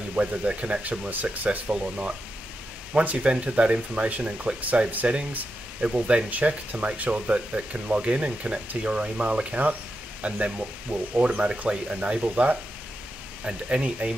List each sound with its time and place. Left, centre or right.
0.1 s speech: right
2.9 s speech: right
5.9 s speech: right
6.3 s speech: right